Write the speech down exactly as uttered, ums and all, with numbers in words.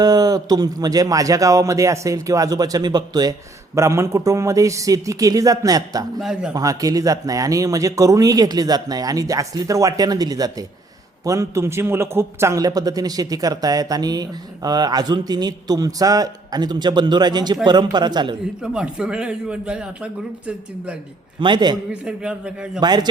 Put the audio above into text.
तुम म्हणजे माझ्या गावामध्ये असेल किंवा आजूबाजूच्या मी बघतोय, ब्राह्मण कुटुंबामध्ये शेती केली जात नाही आत्ता. नाही जात. हां, केली जात नाही आणि म्हणजे करूनही घेतली जात नाही आणि असली तर वाट्यानं दिली जाते. पण तुमची मुलं खूप चांगल्या पद्धतीने शेती करतायत आणि अ, अजून तिने तुमचा आणि तुमच्या बंधुराजांची परंपरा चालवली. इथं माणसं मिळायची बंद झाली, आता ग्रुप सिस्टीम झाली. माहिती आहे. पूर्वीसारखं आता काय जमत बाहेरच्या.